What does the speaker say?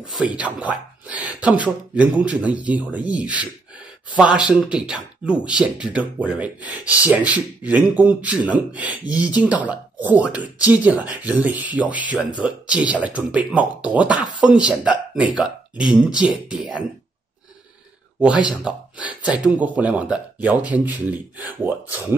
非常快。他们说人工智能已经有了意识，发生这场路线之争，我认为显示人工智能已经到了或者接近了人类需要选择接下来准备冒多大风险的那个临界点。我还想到，在中国互联网的聊天群里，我从。